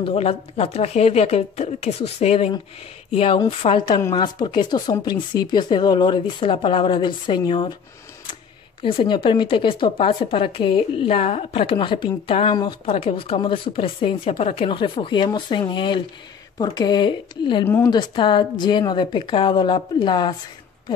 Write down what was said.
La tragedia que suceden y aún faltan más, porque estos son principios de dolores, dice la palabra del Señor. El Señor permite que esto pase para que nos arrepintamos, para que buscamos de su presencia, para que nos refugiemos en Él, porque el mundo está lleno de pecado, las